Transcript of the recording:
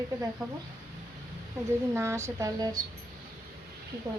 দেখাবো, যদি না আসে তাহলে আর কী করে।